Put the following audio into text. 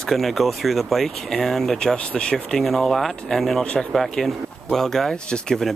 Gonna go through the bike and adjust the shifting and all that, and then I'll check back in. Well guys, just giving a